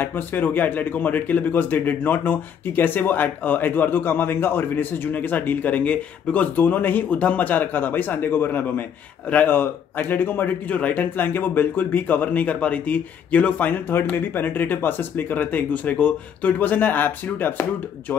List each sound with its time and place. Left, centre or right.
0.0 s a man's voice: left